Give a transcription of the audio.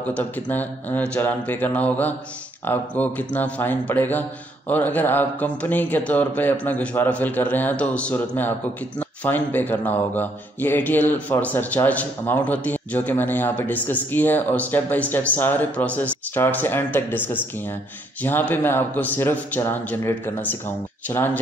आपको तब कितना चालान पे करना होगा, आपको कितना फ़ाइन पड़ेगा, और अगर आप कंपनी के तौर पे अपना गोशवारा फिल कर रहे हैं तो उस सूरत में आपको कितना फ़ाइन पे करना होगा। ये ATL for surcharge amount होती है जो कि मैंने यहाँ पे डिस्कस की है और step by step सारे प्रोसेस स्टार्ट से एंड तक डिस्कस किए हैं। यहाँ पे मैं आपको सिर्फ चालान जनरेट करना सिखाऊंगा। चालान।